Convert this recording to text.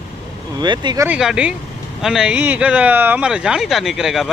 વેતી કરી ગાડી અને એ અમારે જાણીતા નીકળેગા.